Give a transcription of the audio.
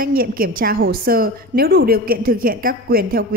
Trách nhiệm kiểm tra hồ sơ nếu đủ điều kiện thực hiện các quyền theo quy.